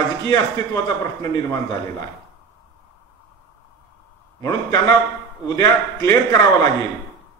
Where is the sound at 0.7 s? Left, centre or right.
Centre.